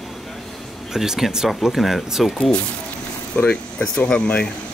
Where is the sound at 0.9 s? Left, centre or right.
Centre.